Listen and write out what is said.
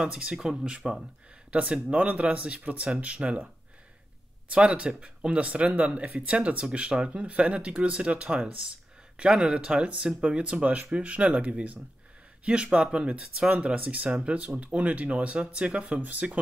Sekunden sparen. Das sind 39% schneller. Zweiter Tipp, um das Rendern effizienter zu gestalten, verändert die Größe der Tiles. Kleinere Tiles sind bei mir zum Beispiel schneller gewesen. Hier spart man mit 32 Samples und ohne Denoiser ca. 5 Sekunden.